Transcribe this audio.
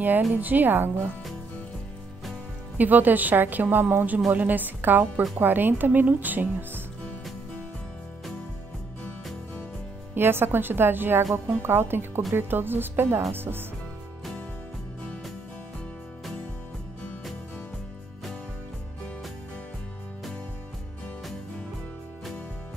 Ml de água. E vou deixar que o mamão de molho nesse cal por 40 minutinhos. E essa quantidade de água com cal tem que cobrir todos os pedaços.